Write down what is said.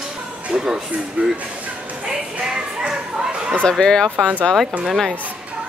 What kind of shoes, big? Those are very Alfonso. I like them. They're nice.